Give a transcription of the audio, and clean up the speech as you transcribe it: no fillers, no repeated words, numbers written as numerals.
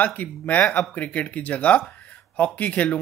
कि मैं अब क्रिकेट की जगह हॉकी खेलूंगा।